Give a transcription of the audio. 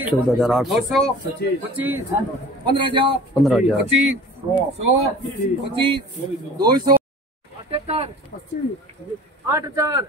14,800। 925, 15,000। 15,000। 25, 100, 25, 200, 78, 8,000।